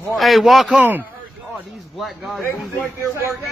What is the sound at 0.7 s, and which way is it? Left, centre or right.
Speech, right.